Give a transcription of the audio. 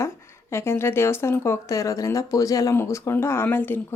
ಯಾಕೆಂದರೆ ದೇವಸ್ಥಾನಕ್ಕೆ ಹೋಗ್ತಾ ಇರೋದ್ರಿಂದ ಪೂಜೆ ಎಲ್ಲ ಮುಗಿಸ್ಕೊಂಡು ಆಮೇಲೆ ತಿನ್ಕೊ.